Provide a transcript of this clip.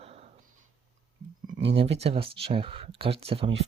Nienawidzę was trzech, gardzę wami.